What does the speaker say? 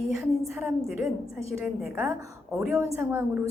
하는 사람들은 사실은 내가 어려운 상황으로